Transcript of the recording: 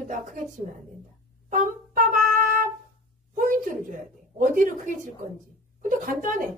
다 크게 치면 안 된다. 빰빠밤 포인트를 줘야 돼. 어디를 크게 칠 건지. 근데 간단해.